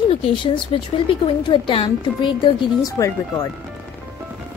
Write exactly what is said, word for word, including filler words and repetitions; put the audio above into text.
Locations which will be going to attempt to break the Guinness World Record.